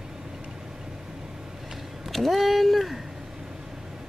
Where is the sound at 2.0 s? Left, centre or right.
Centre.